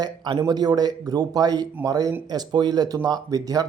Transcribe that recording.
അനുമതിയോടെ ഗ്രൂപ്പായി മറൈൻ എക്സ്പോയിലെത്തുന്ന വിദ്യാർത്ഥി.